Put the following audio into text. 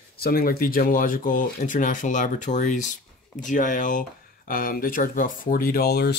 Something like the Gemological International Laboratories, GIL, they charge about $40.